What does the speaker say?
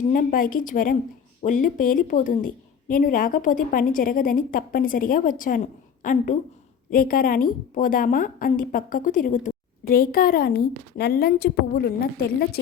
చిన్నబ్బాయికి జ్వరం. ఒళ్ళు పేలిపోతుంది. నేను రాకపోతే పని జరగదని తప్పనిసరిగా వచ్చాను అంటూ రేఖారాణీ, పోదామా? అంది పక్కకు తిరుగుతూ. రేఖారాణి నల్లంచు పువ్వులున్న తెల్ల.